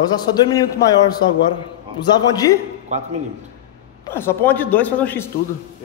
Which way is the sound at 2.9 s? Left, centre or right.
Right.